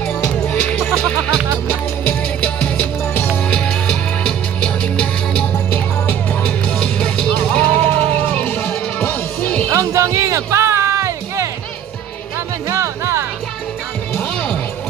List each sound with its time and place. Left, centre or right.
0.0 s music: left
2.4 s music: centre
9.7 s music: right
12.6 s music: right